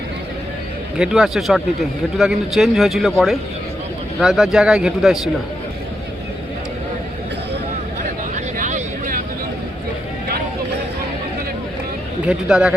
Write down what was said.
ঘেটু আসছে শট নিতে। ঘেটুদা কিন্তু চেঞ্জ হয়েছিল পরে, রাজদার জায়গায় ঘেটুদা এসেছিল। ঘেটুদা দেখা।